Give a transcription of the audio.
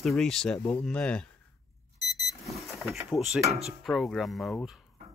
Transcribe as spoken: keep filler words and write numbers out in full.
The reset button there, which puts it into program mode.